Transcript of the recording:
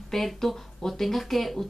Experto o tengas que